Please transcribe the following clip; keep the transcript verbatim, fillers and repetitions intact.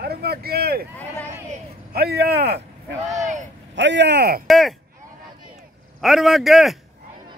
Armake. Hayya. Hayya. Armake.